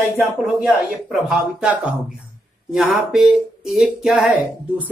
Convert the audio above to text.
Example हो गया, ये प्रभाविता का हो गया। यहाँ पे एक क्या है, दूसरे।